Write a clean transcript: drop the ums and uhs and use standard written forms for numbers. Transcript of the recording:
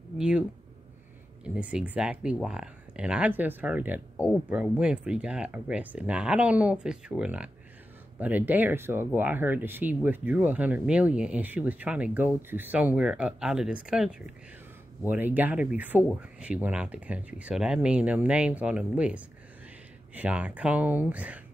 You. And it's exactly why. And I just heard that Oprah Winfrey got arrested. Now, I don't know if it's true or not. But a day or so ago, I heard that she withdrew 100 million and she was trying to go to somewhere out of this country. Well, they got her before she went out the country. So that means them names on the list. Sean Combs.